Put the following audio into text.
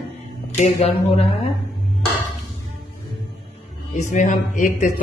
तेल गर्म हो रहा है, इसमें हम एक तेजपत्ता।